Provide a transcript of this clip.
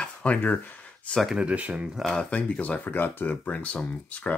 Pathfinder 2nd edition thing because I forgot to bring some scrap.